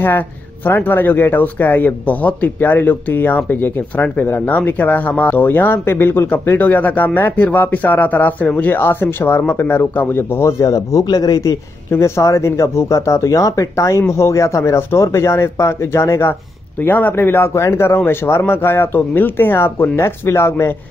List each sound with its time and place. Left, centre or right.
0.0 s speech: left
10.6 s speech: left
11.9 s speech: left
16.7 s speech: left